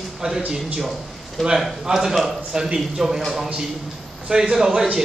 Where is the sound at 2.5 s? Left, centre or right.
Right.